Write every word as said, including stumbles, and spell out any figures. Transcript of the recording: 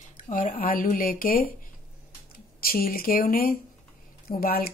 और आलू लेके छील के उन्हें उबाल।